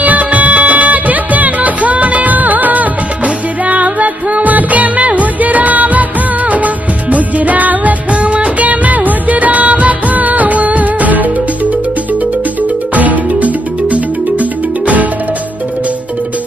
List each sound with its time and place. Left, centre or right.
0.0 s music: right
8.1 s music: right
12.9 s music: right